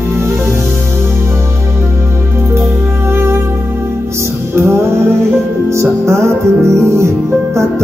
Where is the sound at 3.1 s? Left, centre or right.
Right.